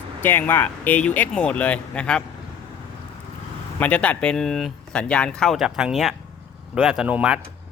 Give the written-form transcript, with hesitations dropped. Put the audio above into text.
แจ้งว่า AUX mode เลยนะครับ มันจะตัดเป็นสัญญาณเข้าจากทางเนี้ย โดยอัตโนมัติ